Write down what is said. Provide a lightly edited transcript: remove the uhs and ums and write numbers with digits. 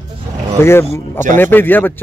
तो ये अपने पे ही दिया बच्चे।